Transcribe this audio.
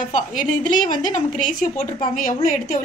இதுலேயே வந்து நமக்கு ரேஷியோ போட்டிருப்பாங்க, எவ்வளோ எடுத்து எவ்வளோ.